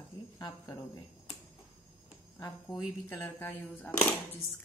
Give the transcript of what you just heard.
आप करोगे। आप कोई भी कलर का यूज, आपको जिस